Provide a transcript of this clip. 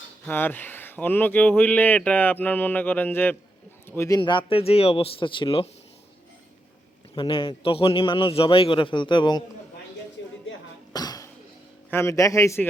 আর অন্য কেউ হইলে এটা আপনার মনে করেন যে ওই দিন রাতে যেই অবস্থা ছিল, মানে তখনই মানুষ জবাই করে ফেলতো। এবং হ্যাঁ, আমি দেখাইছি।